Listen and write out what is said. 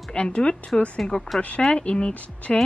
And do 2 single crochet in each chain.